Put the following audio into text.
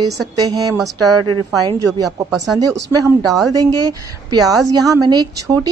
सकते हैं, mustard, refined, जो भी आपको पसंद है। उसमें हम डाल देंगे प्याज। यहाँ मैंने एक छोटी